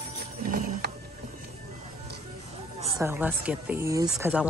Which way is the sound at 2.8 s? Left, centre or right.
Centre.